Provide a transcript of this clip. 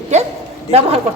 ব্যবহার করতে।